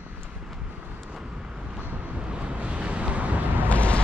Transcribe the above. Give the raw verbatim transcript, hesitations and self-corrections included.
(no speech)